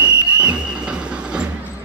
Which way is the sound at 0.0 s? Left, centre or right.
Centre.